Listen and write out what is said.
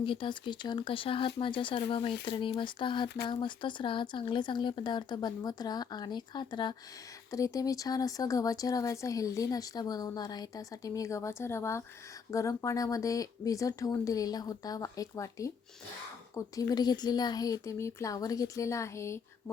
Geeta's kitchen. कशा आहात माझ्या सर्व मैत्रिणी? मस्त आहात ना? मस्तच राहा, चांगले चांगले पदार्थ बनवत राहा आणि खात राहा. तर इथे मी छान असं गव्हाच्या रव्याचा हेल्दी नाश्ता बनवणार आहे. त्यासाठी मी गव्हाचा रवा गरम पाण्यामध्ये भिजत ठेवून दिलेला होता एक वाटी. कोथिंबीर घेतलेली आहे, इथे मी फ्लावर घेतलेला आहे.